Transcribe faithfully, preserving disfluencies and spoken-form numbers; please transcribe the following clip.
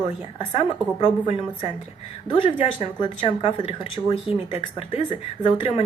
А саме у випробувальному центрі. Дуже вдячна викладачам кафедри харчової хімії та експертизи за отримання.